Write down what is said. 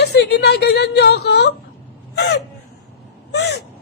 Kasi ginaganyan niyo ako.